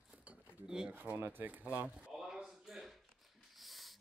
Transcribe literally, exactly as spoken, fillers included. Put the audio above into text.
Do the Corona check. Hello. How long was the trip?